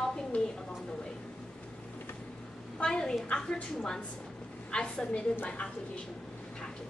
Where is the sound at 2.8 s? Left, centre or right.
Centre.